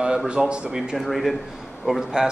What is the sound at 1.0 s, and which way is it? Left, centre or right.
Speech, centre.